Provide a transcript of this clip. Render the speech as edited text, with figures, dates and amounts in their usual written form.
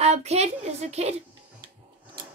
Kid is a kid.